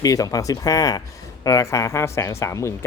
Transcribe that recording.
ปี 2015 ราคา 539,000